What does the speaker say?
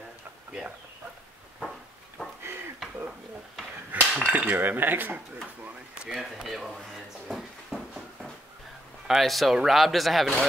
Yeah. You alright, Max? That's funny. You're gonna have to hit it with my hands here. Alright, so Rob doesn't have an oil.